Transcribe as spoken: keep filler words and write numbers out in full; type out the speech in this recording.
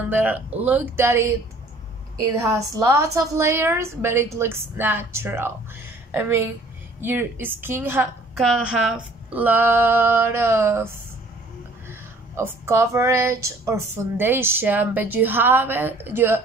Look at it. It has lots of layers, but it looks natural. I mean, your skin ha can have a lot of of coverage or foundation, but you have it, you.